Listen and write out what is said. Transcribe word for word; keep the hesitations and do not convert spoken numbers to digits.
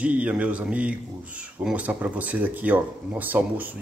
Dia, meus amigos. Vou mostrar para vocês aqui, ó, nosso almoço.